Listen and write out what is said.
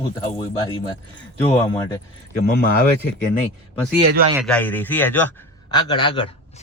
થવું હોય બારીમાં જોવા માટે કે મમ્મા આવે છે કે નહીં. પણ સિયા જો અહીંયા ગાઈ રહી, સિયા જો આગળ આગળ.